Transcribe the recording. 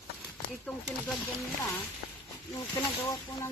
Itong pinaglagyan nila, yung pinagawa ko ng